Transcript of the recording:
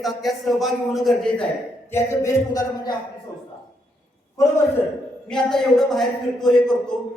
त्यात सहभागी होणं गरजेचं आहे. त्याचं बेस्ट उदाहरण म्हणजे आपली संस्था, बरोबर सर? मी आता एवढं बाहेर फिरतो, हे करतो.